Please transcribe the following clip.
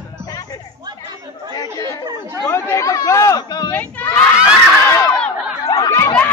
Go, Jacob, go!